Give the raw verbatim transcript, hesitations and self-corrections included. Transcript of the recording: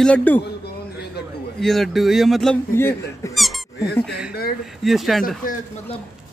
लड्डू, ये लड्डू है, ये लड्डू, ये मतलब ये ये स्टैंडर्ड, ये स्टैंडर्ड मतलब।